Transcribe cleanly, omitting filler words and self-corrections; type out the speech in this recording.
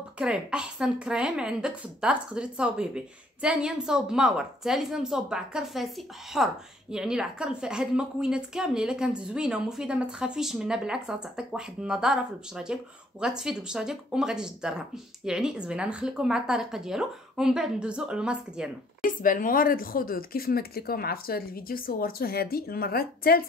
كريم، أحسن كريم عندك في الدار تقدري تصاوبيه به. ثانيا مصاوب ماورد. ثالثا مصاوب بعكر فاسي حر، يعني العكر هاد المكونات كاملة الا كانت زوينة ومفيدة ما تخافيش منها، بالعكس غتعطيك واحد النضارة في البشرة ديالك وغتفيد البشرة ديالك وما غاديش تضرها، يعني زوينة. نخليكم مع الطريقة ديالو ومن بعد ندوزو الماسك ديالنا. بالنسبة لمورد الخدود كيف ما قلت لكم عرفتوا هذا الفيديو صورته هذه المرة الثالثة.